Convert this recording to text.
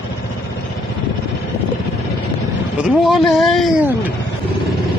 With one hand!